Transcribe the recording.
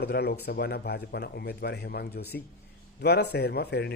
વડોદરા લોકસભાના ભાજપના ઉમેદવાર હેમાંગ જોશી દ્વારા શહેરમાં ફેરણી.